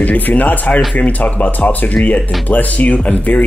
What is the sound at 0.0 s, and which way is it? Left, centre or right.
Speech, left.